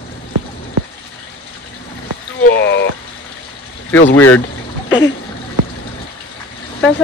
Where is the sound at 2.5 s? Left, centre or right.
Left.